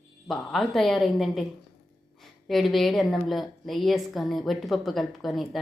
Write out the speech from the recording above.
బాగా తయారైందండి. వేడి వేడి అన్నంలో నెయ్యి వేసుకొని వట్టిపప్పు కలుపుకొని.